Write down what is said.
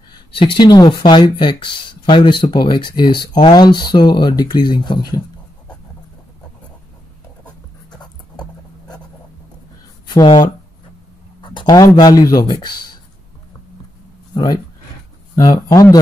16 over 5x, 5 raised to the power x, is also a decreasing function for all values of x, right? Now on the